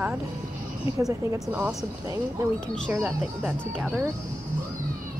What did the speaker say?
Because I think it's an awesome thing and we can share that together.